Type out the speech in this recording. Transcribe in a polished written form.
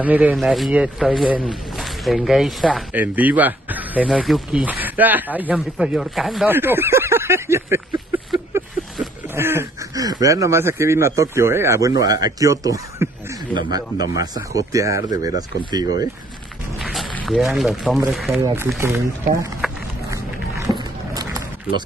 Miren, ahí estoy en Geisha. En Diva. En Oyuki. Ay, ya me estoy ahorcando. Vean nomás a qué vino a Tokio, ¿eh? Ah, bueno, a Kioto. Nomás a jotear de veras contigo, ¿eh? Vean los hombres que hay aquí turistas. Los